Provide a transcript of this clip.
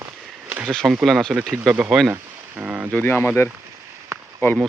ঘাসের সংকুলান আসলে ঠিকভাবে হয় না। যদিও আমাদের অলমোস্ট।